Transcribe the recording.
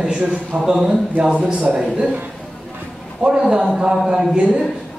Meşhur Papa'nın yazlık sarayıdır. Oradan kalkar gelir.